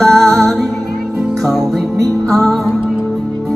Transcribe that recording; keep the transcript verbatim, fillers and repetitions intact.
Calling me on.